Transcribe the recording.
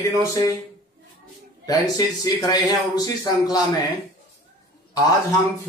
दिनों से टेंसेज सीख रहे हैं और उसी श्रृंखला में आज हम।